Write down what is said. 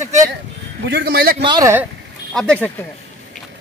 सकते हैं बुजुर्ग महिला बीमार है, आप देख सकते हैं।